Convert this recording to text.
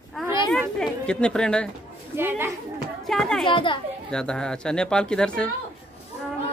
कितने फ्रेंड है? ज़्यादा। ज़्यादा है। अच्छा, नेपाल किधर से?